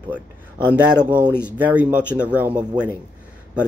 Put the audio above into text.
On that alone, he's very much in the realm of winning. But